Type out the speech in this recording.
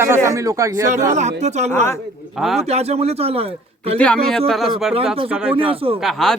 त्रास आम्ही लोक सर्वाला हप्ते चालू आहे, मग त्याच्यामुळे चालू आहे. किती आम्ही हे त्रास बर्दाश्त प्रांत असो, कोणी असो. करायचा का हा?